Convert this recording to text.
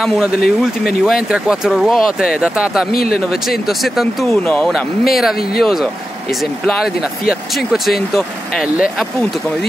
Una delle ultime new entry a quattro ruote, datata 1971, una meraviglioso esemplare di una Fiat 500 L, appunto come vi